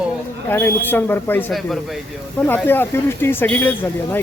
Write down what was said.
काय नाही, नुकसान भरपाईसाठी. भरपाईची. पण आता अतिवृष्टी ही सगळीकडेच झाली आहे नाही?